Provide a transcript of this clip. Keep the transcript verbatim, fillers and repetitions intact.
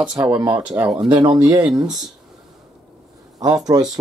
That's how I marked it out. And then on the ends, after I